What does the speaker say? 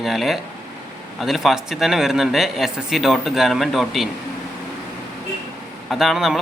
കഴിഞ്ഞാൽ അതിൽ ഫസ്റ്റ് തന്നെ വരുന്നുണ്ട് ssc.government.in. അതാണ് നമ്മൾ.